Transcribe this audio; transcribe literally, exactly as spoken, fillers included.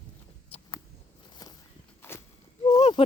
โอ้ย